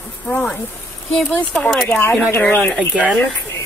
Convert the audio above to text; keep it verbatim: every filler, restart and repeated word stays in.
Run. Can you please call my dad? You're not gonna run again?